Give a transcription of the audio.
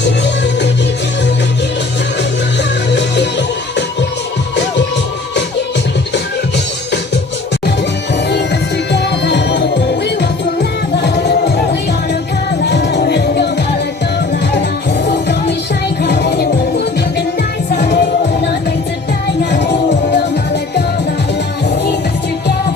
Keep us together, we want forever. We are no color, go la la go la la. พวกเราไม่ใช่ใครพวกเดียวกันได้ใจน้อยไปจะได้ไง Go la la go la la. Keep us together.